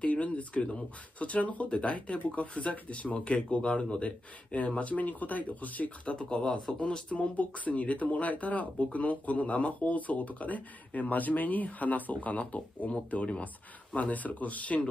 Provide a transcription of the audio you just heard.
ているんですけれども、そちらの方で大体僕はふざけてしまう傾向があるので、真面目に答えてほしい方とかは、そこの質問ボックスに入れてもらえたら、僕のこの生放送とかで、真面目に話そうかなと思っております。まあね、それこそ進路